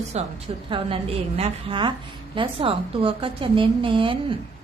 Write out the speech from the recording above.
2 ชุดเท่านั้นเองนะคะ และ 2 ตัวก็จะเน้นๆ